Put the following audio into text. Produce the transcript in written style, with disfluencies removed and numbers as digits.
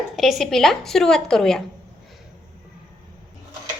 रेसिपीला सुरुवात करूया.